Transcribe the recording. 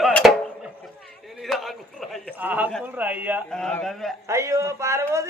ఆకులు అయ్యా. అయ్యో పార్వతి.